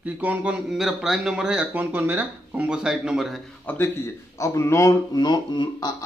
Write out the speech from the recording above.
कि कौन कौन मेरा प्राइम नंबर है या कौन कौन मेरा कंपोसाइट नंबर है। अब देखिए, अब 9 9।